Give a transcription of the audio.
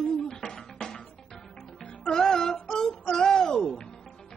Oh, oh, oh.